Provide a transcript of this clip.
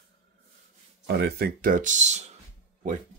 And I think that's like